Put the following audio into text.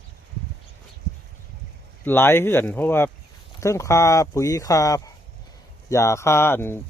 หลายคือกัน เพราะว่าเทิงค่าปุ๋ย ค่ายา ค่าอัน